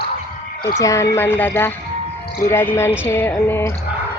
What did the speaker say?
કે જ્યાં હનુમાન દાદા બિરાજમાન છે અને.